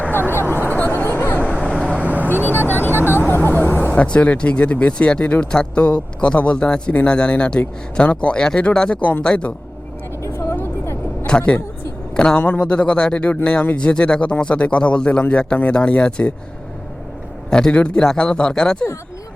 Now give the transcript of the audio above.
আমি কি আপনার সাথে কথা বলবো? চিনি না জানি না তাও কথা বলছি। অ্যাকচুয়ালি ঠিক, যদি বেশি অ্যাটিটিউড থাকতো কথা বলতে না, চিনি না জানি না, ঠিক। তার মানে অ্যাটিটিউড আছে কম, তাই তো? অ্যাটিটিউড সবার মধ্যেই থাকে। আর থাকে। থাকা উচিত। কেন আমার মধ্যে তো কথা অ্যাটিটিউড নেই। আমি যেচে দেখো তোমার সাথে কথা বলতে এলাম যে একটা মেয়ে দাঁড়িয়ে আছে, অ্যাটিটিউড কি রাখা দরকার আছে? আপনিও।